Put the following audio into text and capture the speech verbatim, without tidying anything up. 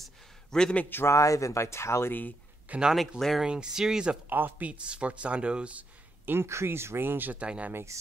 Rhythmic drive and vitality, canonic layering, series of offbeat sforzandos, increased range of dynamics.